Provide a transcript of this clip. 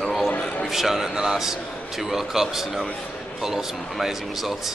We've shown it in the last two World Cups, you know, we've pulled off some amazing results.